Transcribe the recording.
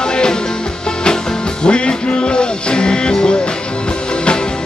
We grew up too quick.